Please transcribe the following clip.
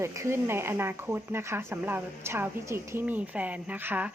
ดขึ้นในอนาคตนะคะสำหรับชาวพิจิกที่มีแฟนนะคะ